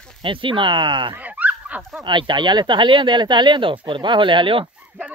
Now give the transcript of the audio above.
Encima. Ahí está, ya le está saliendo, ya le está saliendo. Por bajo le salió.